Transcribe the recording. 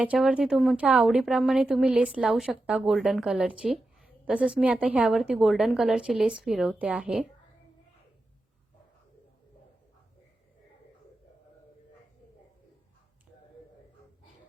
त्याच्यावरती तुमच्या आवडीप्रमाणे तुम्ही लेस लावू शकता गोल्डन कलरची. तसंच मी आता ह्यावरती गोल्डन कलरची लेस फिरवते आहे.